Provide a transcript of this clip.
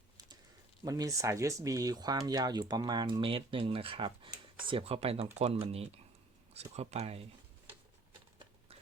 มันมีสาย USB ความยาวอยู่ประมาณเมตรหนึ่งนะครับ เสียบเข้าไปตรงก้นมันนี้ เสียบเข้าไป